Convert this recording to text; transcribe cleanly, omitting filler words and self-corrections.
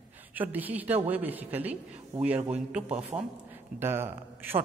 So this is the way basically we are going to perform the short.